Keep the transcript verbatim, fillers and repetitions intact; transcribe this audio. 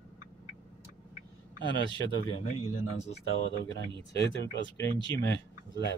Zaraz się dowiemy, ile nam zostało do granicy, tylko skręcimy w lewo.